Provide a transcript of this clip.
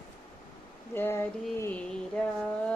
ശരീര.